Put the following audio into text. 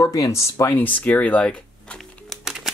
Scorpion, spiny, scary like.